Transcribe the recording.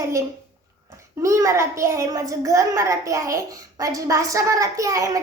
झाले. मी मराठी आहे, माझं घर मराठी आहे, माझी भाषा मराठी आहे.